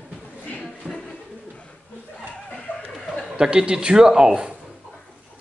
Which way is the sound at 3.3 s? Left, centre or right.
Right.